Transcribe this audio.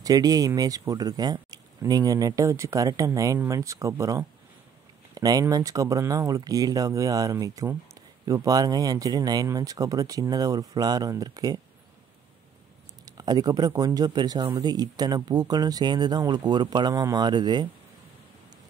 செடியை இமேஜ் போட்டிருக்கேன். நீங்கள் நெட்டை வச்சு கரெக்டாக 9 மந்த்ஸ்க்கு அப்புறம் தான் உங்களுக்கு ஈல்டாகவே ஆரம்பிக்கும். இப்போ பாருங்கள், என் செடி 9 மந்த்ஸ்க்கு அப்புறம் சின்னதாக ஒரு ஃப்ளார் வந்திருக்கு. அதுக்கப்புறம் கொஞ்சம் பெருசாகும்போது இத்தனை பூக்களும் சேர்ந்து தான் உங்களுக்கு ஒரு பழமாக மாறுது.